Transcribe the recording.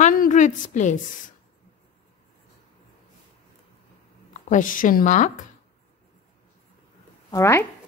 Hundreds place? Question mark. All right.